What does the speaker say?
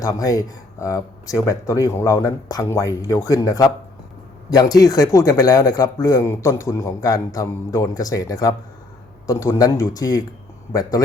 ทำให้ เซลล์แบตเตอรี่ของเรานั้นพังไวเร็วขึ้นนะครับ อย่างที่เคยพูดกันไปแล้วนะครับ เรื่องต้นทุนของการทำโดรนเกษตรนะครับ ต้นทุนนั้นอยู่ที่แบตเตอรี่